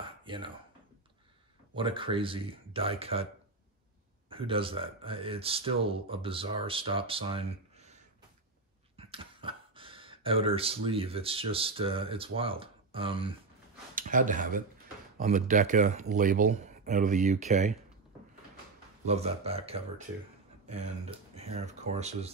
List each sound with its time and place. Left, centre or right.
0.2 s dishes: centre
1.8 s speech: centre
4.3 s speech: centre
8.9 s speech: centre
19.0 s speech: centre